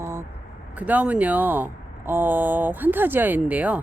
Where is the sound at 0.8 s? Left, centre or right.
Centre.